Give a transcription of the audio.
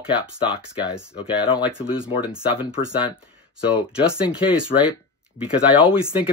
Cap stocks, guys. Okay, I don't like to lose more than 7%. So just in case, right? Because I always think